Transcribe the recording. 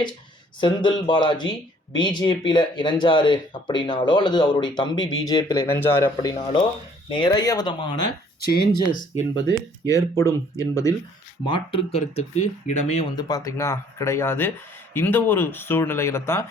செந்தில் பாலாஜி பிஜேபியில் இணைஞ்சாரு அப்படின்னாலோ அல்லது அவருடைய தம்பி பிஜேபியில் இணைஞ்சாரு அப்படின்னாலோ நிறைய விதமான சேஞ்சஸ் என்பது ஏற்படும் என்பதில் மாற்று கருத்துக்கு இடமே வந்து பார்த்திங்கன்னா கிடையாது. இந்த ஒரு சூழ்நிலையில தான்.